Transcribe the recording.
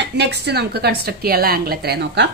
Next നമുക്ക് construct ചെയ്യാനുള്ള angle എത്രയാ നോക്കാം.